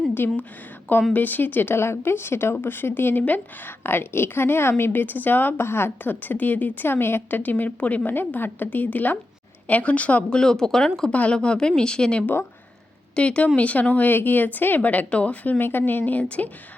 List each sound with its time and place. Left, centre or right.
1.1 s a woman's voice: left; by 11.1 s centre
11.1 s speech: centre